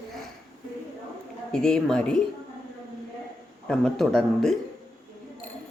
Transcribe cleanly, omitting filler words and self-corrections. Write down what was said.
இதே மாதிரி நம்ம தொடர்ந்து.